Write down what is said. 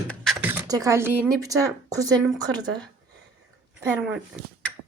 Tekerleğini bir tane kuzenim kırdı. Perman.